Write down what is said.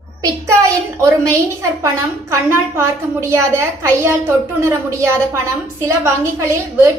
Bitcoin ஒரு மெய்நிகர் பணம், கண்ணால் பார்க்க முடியாத, கையால் தொட்டுணர முடியாத பணம். சில வங்கிகளில்.